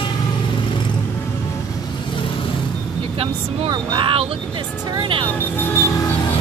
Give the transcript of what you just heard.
Here comes some more. Wow, look at this turnout.